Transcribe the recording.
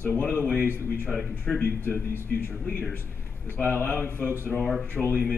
So one of the ways that we try to contribute to these future leaders is by allowing folks that are petroleum